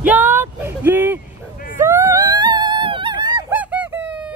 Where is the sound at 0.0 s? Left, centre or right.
Centre.